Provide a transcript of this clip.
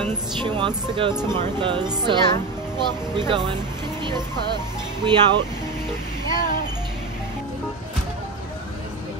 She wants to go to Martha's, so yeah. Well, we going. She was close. We out. Yeah.